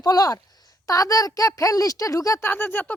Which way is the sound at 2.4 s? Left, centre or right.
Left.